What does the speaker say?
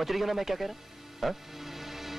रही हो ना मैं क्या कह रहा हूं? हाँ?